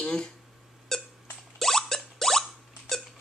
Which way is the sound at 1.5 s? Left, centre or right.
Centre.